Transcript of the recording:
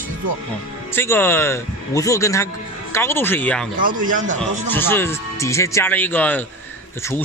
7座。这个5座跟它高度是一样的，高度一样的，都是那么高。只是底下加了一个储物。